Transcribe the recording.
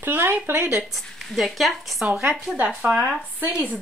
Plein, plein de petites cartes qui sont rapides à faire. C'est les